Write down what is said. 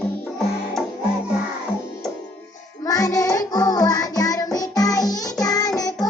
मन को अंधियारो मिटाई, ज्ञान को।